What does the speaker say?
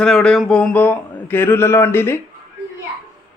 എവിടെയും പോകുമ്പോൾ കയറൂലല്ലോ വണ്ടിയിൽ?